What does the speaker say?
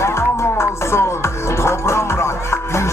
Olsun. Toprağım Murat.